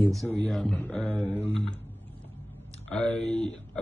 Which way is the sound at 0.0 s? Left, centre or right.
Centre.